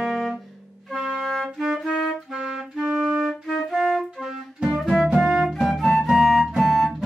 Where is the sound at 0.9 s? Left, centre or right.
Centre.